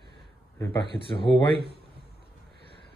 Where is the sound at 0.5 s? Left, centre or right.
Centre.